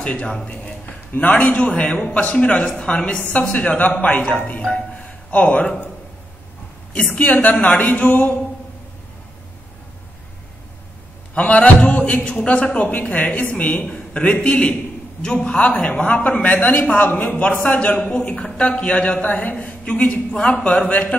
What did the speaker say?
से जानते हैं। नाड़ी जो है वो पश्चिमी राजस्थान में सबसे ज्यादा पाई जाती है और इसके अंदर नाड़ी जो हमारा जो एक छोटा सा टॉपिक है, इसमें रेतीले जो भाग है वहां पर मैदानी भाग में वर्षा जल को इकट्ठा किया जाता है, क्योंकि वहां पर वेस्टर्न।